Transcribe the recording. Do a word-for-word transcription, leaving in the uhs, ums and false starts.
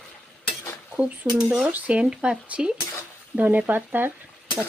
খুব সুন্দর সেন্ট পাচ্ছি ধনে পাতার।